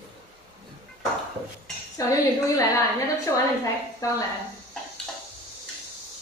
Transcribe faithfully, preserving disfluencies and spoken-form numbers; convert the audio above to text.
小妞，你终于来了，人家都吃完了，你才刚来。